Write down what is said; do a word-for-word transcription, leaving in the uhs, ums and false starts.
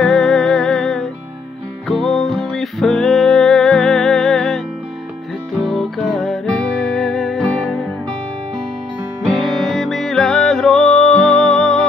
Con mi fe te tocaré. Mi milagro.